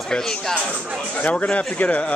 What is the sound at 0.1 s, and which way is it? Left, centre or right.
Speech, centre.